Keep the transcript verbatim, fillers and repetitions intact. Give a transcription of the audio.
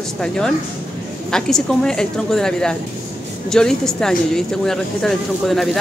Español. Aquí se come el tronco de Navidad. Yo lo hice este año, yo hice una receta del tronco de Navidad.